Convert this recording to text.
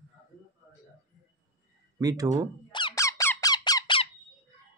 Mithu.